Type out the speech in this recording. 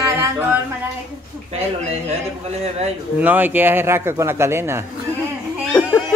Pelo, le dije, vete porque le dije bello. No, es que ella se rasca con la cadena.